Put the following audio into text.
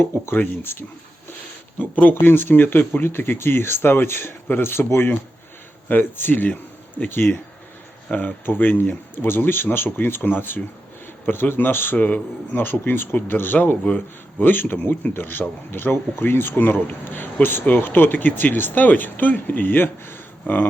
Проукраїнським. Ну, проукраїнським є той політик, який ставить перед собою цілі, які повинні возвеличити нашу українську націю, перетворити нашу українську державу в величну та могутню державу, державу українського народу. Ось хто такі цілі ставить, той і є.